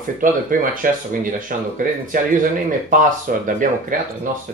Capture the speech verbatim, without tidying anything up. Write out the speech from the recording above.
Effettuato il primo accesso, quindi lasciando credenziali, username e password, abbiamo creato il nostro.